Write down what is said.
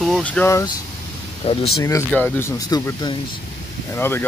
Walks, guys. I just seen this guy do some stupid things and other guys.